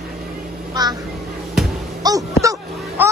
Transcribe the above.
បាទអូទៅ។